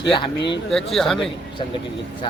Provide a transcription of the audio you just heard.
ही हमी त्याची हमी. संघटित.